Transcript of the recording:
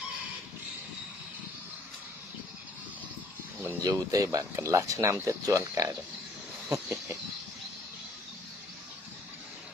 មិនយូរទេបាទកន្លះឆ្នាំទៀតជាន់កើត។